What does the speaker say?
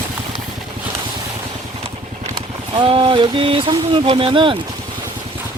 여기 성분을 보면은.